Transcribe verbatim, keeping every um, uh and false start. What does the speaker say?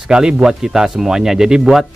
Sekali buat kita semuanya. Jadi buat